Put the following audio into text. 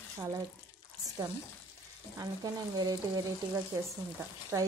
చాలా ఇష్టం. అందుకే నేను వెరైటీ వెరైటీగా చేస్తుంటా, ట్రై.